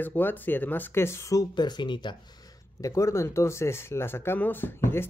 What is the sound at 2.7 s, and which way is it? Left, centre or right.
Speech, left.